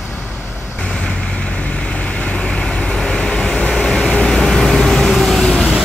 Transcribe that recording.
(no speech)